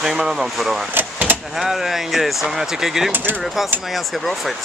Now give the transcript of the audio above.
Mellan de två då här. Det här är en grej som jag tycker är grymt kul. Det passar mig ganska bra faktiskt.